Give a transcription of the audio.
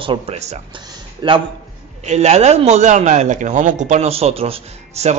Sorpresa. La edad moderna en la que nos vamos a ocupar nosotros se